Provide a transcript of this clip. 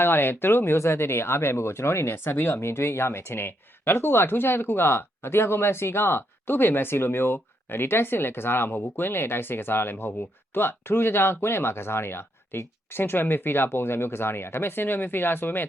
ကလည်းသူတို့မျိုးဆက်တွေအားပြိုင်မှုကိုကျွန်တော်အနေနဲ့ဆက်ပြီးတော့မြင်တွေ့ရမယ်ထင်တယ်။နောက်တစ်ခုကထူးခြားတဲ့တစ်ခုကတီယာဂိုမက်ဆီကသူ့ဖေမက်ဆီလိုမျိုးဒီတိုက်စစ်လည်းကစားတာမဟုတ်ဘူး၊ကွင်းလယ်တိုက်စစ်ကစားတာလည်းမဟုတ်ဘူး။သူကထူးထူးခြားခြားကွင်းလယ်မှာကစားနေတာ၊ဒီ central midfielder ပုံစံမျိုးကစားနေတာ။ဒါပေမဲ့ central midfielder ဆိုပေမဲ့